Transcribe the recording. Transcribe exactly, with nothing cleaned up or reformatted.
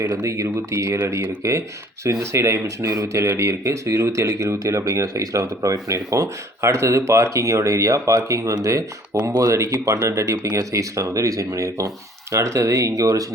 வந்து இருபத்தி ஏழு அடி இருக்குது. ஸோ இந்த சைடு டைமென்ஷன் இருபத்தேழு அடி இருக்குது. ஸோ இருபத்தேழுக்கு இருபத்தேழு அப்படிங்கிற சைஸில் வந்து ப்ரொவைட் பண்ணியிருக்கோம். அடுத்தது பார்க்கிங்கோட ஏரியா. பார்க்கிங் வந்து ஒம்பது அடிக்கு பன்னெண்டு அடி அப்படிங்கிற சைஸில் வந்து டிசைன் பண்ணியிருக்கோம். அடுத்தது இங்கே ஒரு சின்ன.